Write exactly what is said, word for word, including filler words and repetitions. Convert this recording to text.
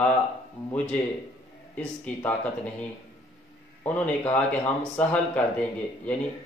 मुझे इसकी ताकत नहीं। उन्होंने कहा कि हम सहल कर देंगे, यानी।